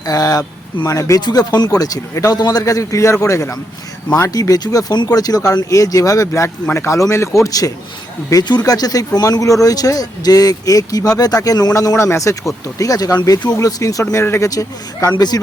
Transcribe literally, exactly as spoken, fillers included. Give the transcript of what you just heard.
আহ, মানে বেচুকে ফোন করেছিল, এটাও তোমাদের কাছে ক্লিয়ার করে গেলাম। মাটি বেচুকে ফোন করেছিল কারণ এ যেভাবে ব্ল্যাক মানে কালো মেল করছে, বেচুর কাছে সেই প্রমাণগুলো রয়েছে যে এ কিভাবে তাকে নোংরা নোংরা মেসেজ করতো, ঠিক আছে? কারণ বেচু ওগুলো স্ক্রিনশট মেরে রেখেছে, কারণ বেশিরভাগ।